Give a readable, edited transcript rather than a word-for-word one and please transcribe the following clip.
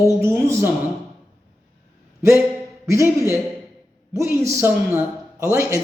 Olduğunuz zaman ve bile bile bu insanla alay.